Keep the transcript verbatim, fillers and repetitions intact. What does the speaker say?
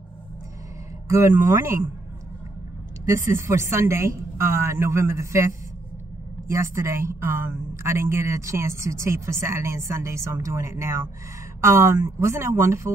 Good morning. This is for Sunday, uh, November the fifth. Yesterday, um, I didn't get a chance to tape for Saturday and Sunday, so I'm doing it now. Um, wasn't that wonderful?